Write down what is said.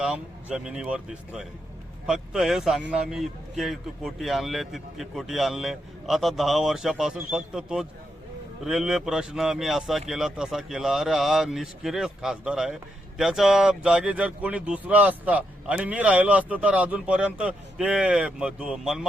काम जमिनीवर दिसतंय. फक्त हे सांगणं, मी इतके कोटी आणले, तितके कोटी आणले. आता 10 वर्षापासून फक्त तोच रेल्वे प्रश्न, मी असा केला, तसा केला. अरे, हा निष्क्रिय खासदार आहे. त्याच्या जागी जर कोणी दुसरा असता आणि मी राहिलो असतो तर अजूनपर्यंत ते मनमा.